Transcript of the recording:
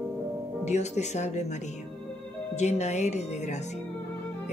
Dios te salve María, llena eres de gracia.